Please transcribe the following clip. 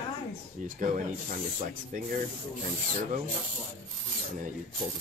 So you just go and each time you flex the finger, it turns the servo, and then it pulls the